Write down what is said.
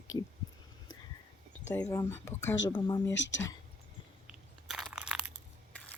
Tutaj Wam pokażę, bo mam jeszcze.